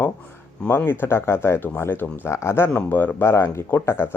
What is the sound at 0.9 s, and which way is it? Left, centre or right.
Speech, left.